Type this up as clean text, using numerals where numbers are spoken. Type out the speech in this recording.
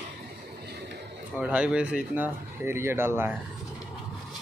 और 2:30 बजे से इतना एरिया डाल रहा है।